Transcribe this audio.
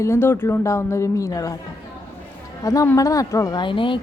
തോട്ടിലും ഉണ്ടാവുന്നൊരു മീനുകളാട്ടോ. അത് നമ്മുടെ നാട്ടിലുള്ളത്. അതിനെ.